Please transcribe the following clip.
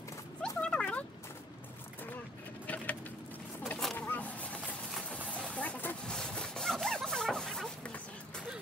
Should we clean out the water? Oh, yeah. It's gonna be a little less. Do you want this one? Well, if you want this one, then I'll take that one. Yeah, sure.